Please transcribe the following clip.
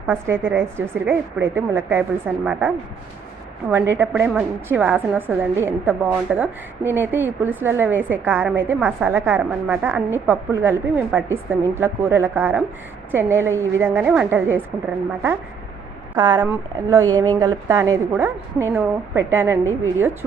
First అయితే rice చూసిరుగా, ఇప్పుడైతే ములక్కాయ పులుసు అనమాట. వండేటప్పుడే మంచి వాసన వస్తుందండి, ఎంత బాగుంటుందో. నేనైతే ఈ పులుసులలో వేసే కారం అయితే మసాలా కారం అనమాట. అన్ని పప్పులు కలిపి మేము పట్టిస్తాం ఇంట్లో కూరల కారం. చెన్నైలో ఈ విధంగానే వంటలు చేసుకుంటారు అనమాట. కారంలో ఏమేం కలుపుతా అనేది కూడా నేను పెట్టానండి వీడియో.